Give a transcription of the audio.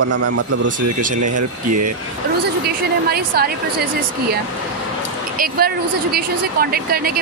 Ma'am, मतलब रूस education ने हेल्प की है। रूस एजुकेशन ने हमारी सारी प्रोसेसेस की है। एक बार रूस एजुकेशन से कांटेक्ट करने के।